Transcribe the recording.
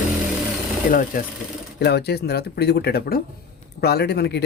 ఇలా వచ్చేస్తుంది. ఇలా వచ్చేసిన తర్వాత ఇప్పుడు ఇది కుట్టేటప్పుడు ఇప్పుడు ఆల్రెడీ మనకి.